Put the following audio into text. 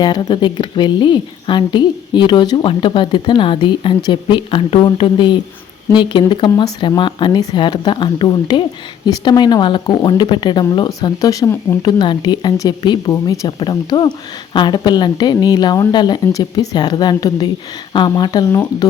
శారద దగ్గరికి వెళ్ళి, ఆంటీ ఈరోజు వంట బాధ్యత నాది అని చెప్పి అంటూ ఉంటుంది. నీకెందుకమ్మా శ్రమ అని శారద అంటూ ఉంటే, ఇష్టమైన వాళ్ళకు వండి పెట్టడంలో సంతోషం ఉంటుందా ఆంటీ అని చెప్పి భూమి చెప్పడంతో, ఆడపిల్లంటే నీలా ఉండాలి అని చెప్పి శారద అంటుంది. ఆ మాటలను.